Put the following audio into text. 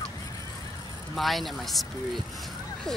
Mind and my spirit.